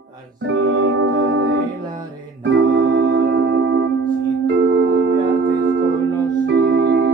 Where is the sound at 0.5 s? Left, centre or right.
Right.